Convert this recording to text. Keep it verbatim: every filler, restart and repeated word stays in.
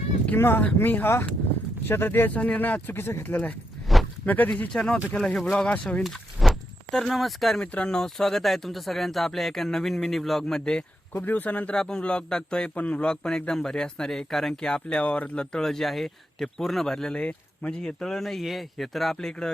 की मग मी हा शेतात यायचा निर्णय आज चुकीचा घेतलेला आहे. मी कधीच विचार नव्हता केला हे ब्लॉग असं होईल. तर नमस्कार मित्रांनो, स्वागत आहे तुमचं सगळ्यांचं आपल्या एका नवीन मिनी ब्लॉगमध्ये. खूप दिवसानंतर आपण ब्लॉग टाकतोय, पण ब्लॉग पण एकदम भारी असणार आहे, कारण की आपल्या वावरातलं तळं जे आहे ते पूर्ण भरलेलं आहे. म्हणजे हे तळं नाही आहे, हे तर आपल्या इकडं.